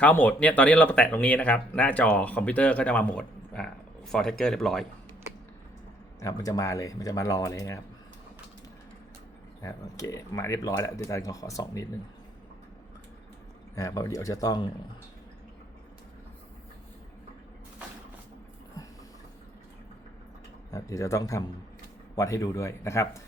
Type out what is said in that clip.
เข้าโหมดเนี่ยตอนนี้เราแตะตรงนี้นะครับ หน้าจอคอมพิวเตอร์ก็จะมาโหมดFloor Tracker เรียบร้อย นะครับมันจะมาเลยมันจะมารอเลยนะครับ โอเคมาเรียบร้อยแล้วเดี๋ยวอาจารย์ขอส่องนิดนึง นะครับเดี๋ยวจะต้อง ทำวัดให้ดูด้วยนะครับ